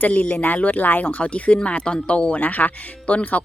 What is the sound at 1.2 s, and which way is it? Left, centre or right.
Speech, left.